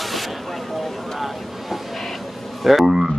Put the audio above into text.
There.